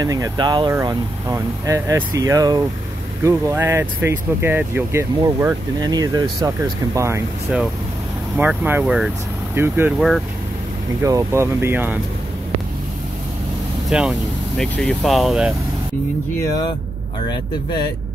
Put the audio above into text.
Spending a dollar on SEO, Google ads, Facebook ads, you'll get more work than any of those suckers combined. So mark my words, do good work and go above and beyond. I'm telling you, make sure you follow that. Me and Gia are at the vet.